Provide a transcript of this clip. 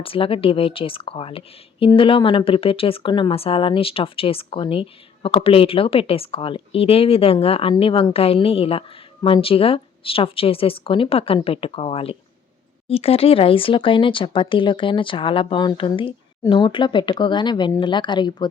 లాగా డివైడ్ చేసుకోవాలి. ఇందులో మనం ప్రిపేర్ చేసుకున్న మసాలాని స్టఫ్ చేసుకొని ఒక ప్లేట్లో పెట్టేసుకోవాలి. ఇదే విధంగా అన్ని వంకాయల్ని ఇలా మంచిగా స్టఫ్ చేసేసుకొని పక్కన పెట్టుకోవాలి. ఈ కర్రీ రైస్లోకైనా చపాతీలోకైనా చాలా బాగుంటుంది. నోట్లో పెట్టుకోగానే వెన్నలా కరిగిపోతుంది.